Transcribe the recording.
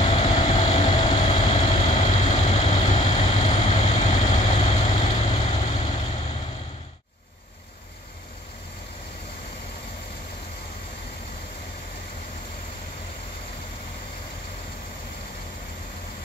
(no speech)